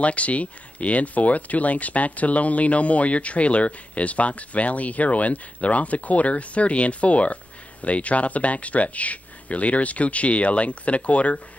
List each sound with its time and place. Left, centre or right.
0.0 s speech: left